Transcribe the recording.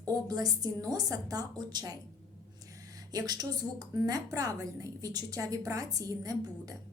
Області носа та очей. Якщо звук неправильний, відчуття вібрації не буде.